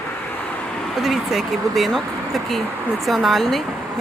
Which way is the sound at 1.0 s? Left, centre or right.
Centre.